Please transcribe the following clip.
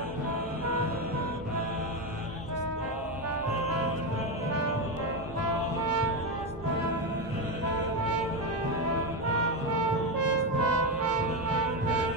(no speech)